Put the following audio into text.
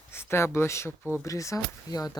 Стебла, що пообрізав, я.